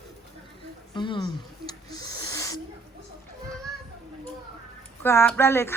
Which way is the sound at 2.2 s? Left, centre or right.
Centre.